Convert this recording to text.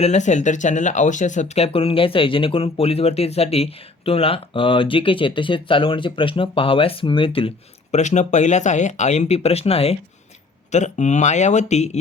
नसेल तर चॅनलला अवश्य सबस्क्राईब करून घ्यायचं आहे, जेणेकरून पोलीस भरतीसाठी तुम्हाला जीकेचे तसेच चालू होण्याचे प्रश्न पाहावयास मिळतील. प्रश्न पहिलाच आहे, IMP प्रश्न आहे. तर मायावती.